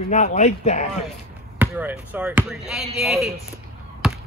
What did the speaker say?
You're not like that. You're right. I'm sorry for you. Andy.